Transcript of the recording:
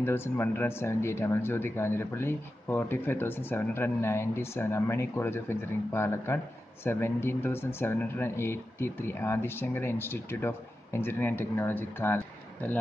178 Amal Jyothi Kanjirappally, 45,797 Ammani College of Engineering Palakkad, 17,783 Adi Shankara Institute of Engineering and Technology. The